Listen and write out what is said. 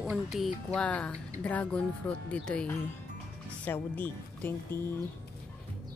Unti kwa dragon fruit dito'y Saudi. 20.